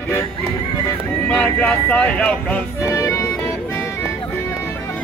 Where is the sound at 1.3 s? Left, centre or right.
Centre.